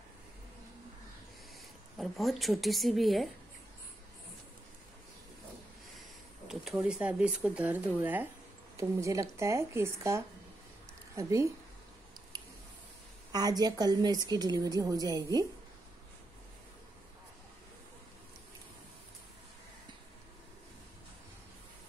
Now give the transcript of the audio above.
और बहुत छोटी सी भी है, तो थोड़ी सा अभी इसको दर्द हो रहा है, तो मुझे लगता है कि इसका अभी आज या कल में इसकी डिलीवरी हो जाएगी।